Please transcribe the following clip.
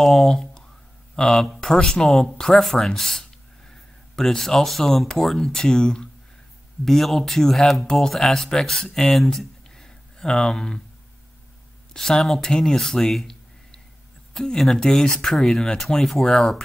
All personal preference, but it's also important to be able to have both aspects and simultaneously in a day's period, in a 24-hour.